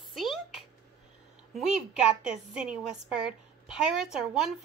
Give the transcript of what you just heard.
Sink? We've got this, Zinni whispered. Pirates are one